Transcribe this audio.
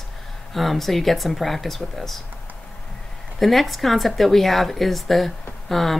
So you get some practice with this. The next concept that we have is the